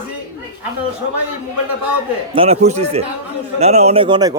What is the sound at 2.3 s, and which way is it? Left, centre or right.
A man's voice, right.